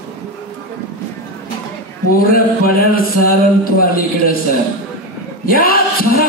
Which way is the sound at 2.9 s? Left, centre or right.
Left.